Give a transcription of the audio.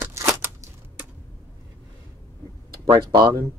Bryce Bonnin.